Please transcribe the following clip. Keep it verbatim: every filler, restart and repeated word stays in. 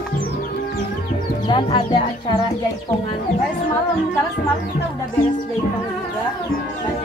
Dan ada acara jaipongan. Kayak semalam, karena semalam kita udah beres jaipong juga.